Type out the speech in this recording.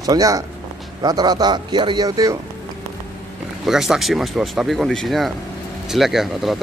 Soalnya rata-rata Kia Rio itu bekas taksi Mas Bos, tapi kondisinya jelek ya rata-rata.